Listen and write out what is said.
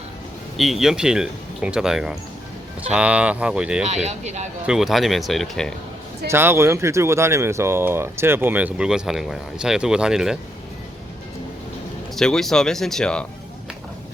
이 연필 공짜다 얘가. 자하고 이제 연필 연필하고. 들고 다니면서 이렇게 자하고 연필 들고 다니면서 재 보면서 물건 사는 거야. 이찬이가 들고 다닐래? 재고 있어? 몇 센치야?